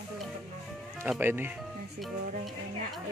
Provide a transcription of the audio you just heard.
Apa ini? Nasi goreng enak.